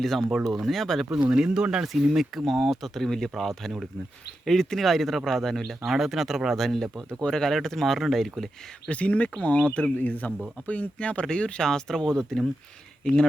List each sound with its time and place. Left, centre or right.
0.0 s speech: centre
1.3 s speech: centre
1.8 s speech: centre
5.9 s speech: centre
8.9 s speech: left